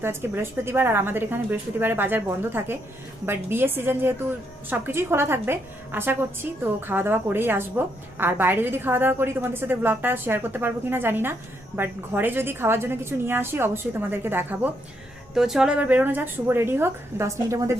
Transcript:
তো আজকে বৃহস্পতিবার, আর আমাদের এখানে বৃহস্পতিবারে বাজার বন্ধ থাকে, বাট বিয়ের সিজন যেহেতু সব কিছুই খোলা থাকবে আশা করছি। তো খাওয়া দাওয়া করেই আসবো। আর বাইরে যদি খাওয়া দাওয়া করি তোমাদের সাথে ব্লগটা শেয়ার করতে পারবো কিনা জানি না, বাট ঘরে যদি খাওয়ার জন্য কিছু নিয়ে আসি অবশ্যই তোমাদেরকে দেখাবো। তো চলো এবার বেরোনো যাক, শুভ রেডি হোক, 10 মিনিটের মধ্যে।